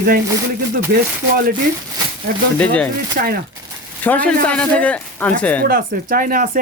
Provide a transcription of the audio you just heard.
Design এগুলি কিন্তু best কোয়ালিটির, একদম ডিজাইন। সরাসরি চায়না। সরাসরি চায়না থেকে আনছেন? এক্সপোর্ট আছে, চায়না আছে।